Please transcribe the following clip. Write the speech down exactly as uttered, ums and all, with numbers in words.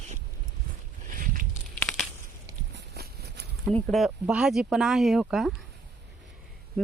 आणि इकडं भाजी पण आहे हो का. मी.